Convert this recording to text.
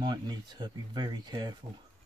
Might need to be very careful.